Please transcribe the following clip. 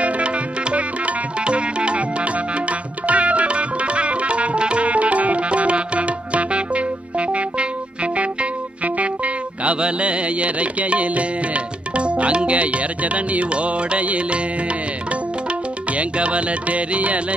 கவலை இறைக்கையிலே அங்க இறைச்ச தண்ணி ஓடையிலே என் கவலை தெரியல.